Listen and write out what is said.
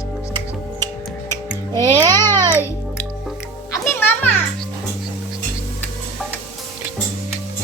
এই। আমি মামা।